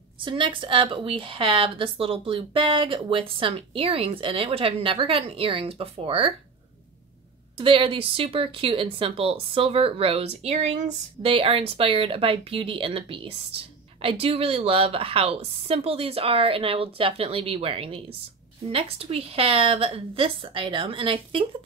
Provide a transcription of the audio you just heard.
So next up we have this little blue bag with some earrings in it, which I've never gotten earrings before. So they are these super cute and simple silver rose earrings. They are inspired by Beauty and the Beast. I do really love how simple these are, and I will definitely be wearing these. Next we have this item, and I think that